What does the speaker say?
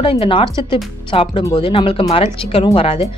இந்த நார்ச்சத்து சாப்பிடும்போது நம்மளுக்கு மலச்சிக்கலும் வராது.